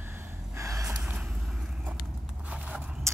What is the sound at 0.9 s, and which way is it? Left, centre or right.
Vehicle, centre.